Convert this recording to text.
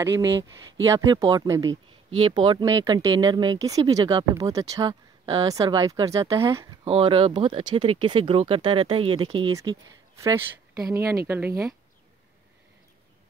में या फिर पॉट में भी। ये पॉट में, कंटेनर में, किसी भी जगह पे बहुत अच्छा सरवाइव कर जाता है और बहुत अच्छे तरीके से ग्रो करता रहता है। ये देखिए, ये इसकी फ्रेश टहनियाँ निकल रही हैं।